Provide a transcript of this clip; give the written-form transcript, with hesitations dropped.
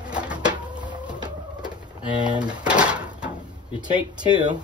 And you take two.